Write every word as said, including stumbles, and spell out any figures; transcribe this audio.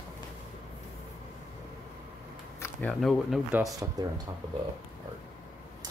Yeah, no, no dust up there on top of the art.